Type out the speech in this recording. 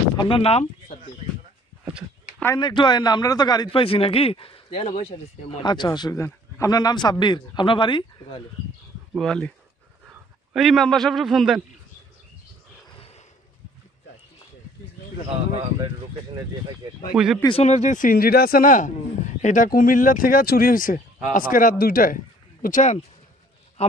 আপনার নাম? আচ্ছা, আইন একটু আইন, আপনারা তো গাড়িতে পাইছি নাকি? আচ্ছা, অসুবিধা নেই। আপনার নাম সাব্বির, আপনার বাড়ি? গোয়ালি। এই মেম্বার সাহেবকে ফোন দেন। ওই যে পিছনের যে সিএনজিটা আছে না, এটা কুমিল্লা থেকে চুরি হয়েছে আজকে রাত 2টায়, বুঝছেন?